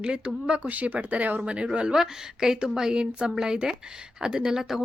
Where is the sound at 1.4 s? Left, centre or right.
Right.